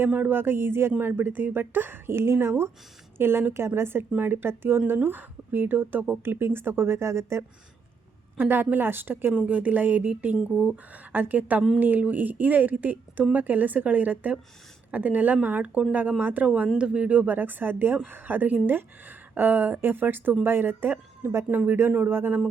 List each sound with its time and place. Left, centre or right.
0.1 s a woman's voice: right
8.4 s a woman's voice: right
9.5 s a woman's voice: right